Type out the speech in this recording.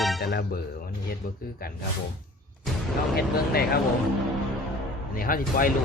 แต่ละเบอร์มันเฮ็ดบ่คือกันครับผม ลองเฮ็ดเบิ่งได้ครับผม อันนี้เขาสิปล่อยลูก